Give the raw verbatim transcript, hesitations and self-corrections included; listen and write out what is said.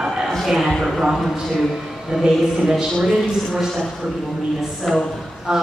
A fan effort brought him to the Vegas convention. We're going to do some more stuff for people who need us. So.